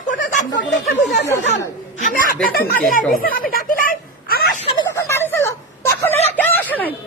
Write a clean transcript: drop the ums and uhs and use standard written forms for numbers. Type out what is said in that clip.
কোর্টে যান, কোর্টে বুঝে আসুন, যান। আমি আপনাদের মানি নাই, দেখুন কি একটা অবস্থা। বিচার আমি ডাকি নাই। আমার স্বামী যখন মারা ছিল তখন এরা কেউ আসে নাই।